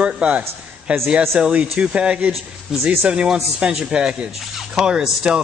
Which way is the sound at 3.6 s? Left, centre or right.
Centre.